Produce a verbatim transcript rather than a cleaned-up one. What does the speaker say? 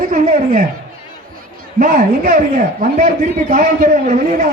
எதுக்கு உள்ள வரீங்க? அம்மா, எங்க வரீங்க? வந்தாலும் திருப்பி காவல்துறை உங்களை வெளியே தான்.